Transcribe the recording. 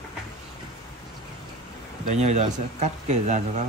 Đấy, như bây giờ sẽ cắt cái ra cho các.